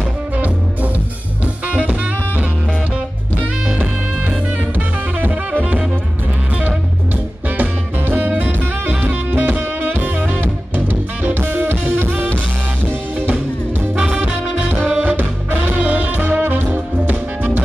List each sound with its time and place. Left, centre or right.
1.4 s music: right
4.7 s music: right
7.4 s music: right
14.7 s music: right